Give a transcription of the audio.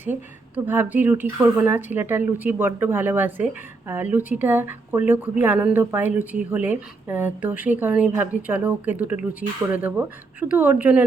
তো ভাবছি রুটি করবো না, ছেলেটার লুচি বড্ড ভালোবাসে, আর লুচিটা করলেও খুবই আনন্দ পায় লুচি হলে। তো সেই কারণেই ভাবছি চলো ওকে দুটো লুচি করে দেবো, শুধু ওর জন্য।